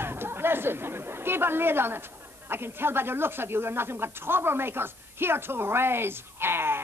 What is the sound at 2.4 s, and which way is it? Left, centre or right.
Speech, right.